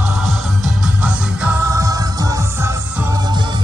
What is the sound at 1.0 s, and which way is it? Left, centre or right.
Music, centre.